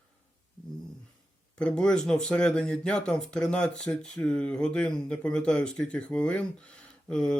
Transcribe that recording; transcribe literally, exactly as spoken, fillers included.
Приблизно всередині дня, там в тринадцять годин, не пам'ятаю скільки хвилин, е,